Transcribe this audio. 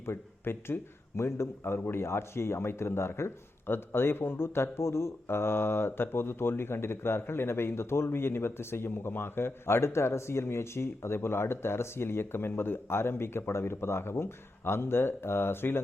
பெற்று மீண்டும் அவர்களுடைய ஆட்சியை அமைத்திருந்தார்கள். அதே போன்று தற்போது தோல்வி கண்டிருக்கிறார்கள். எனவே இந்த தோல்வியை நிவர்த்தி செய்யும் முகமாக அடுத்த அரசியல் முயற்சி, அதேபோல் அடுத்த அரசியல் இயக்கம் என்பது ஆரம்பிக்கப்படவிருப்பதாகவும் அந்த ஸ்ரீலங்கா.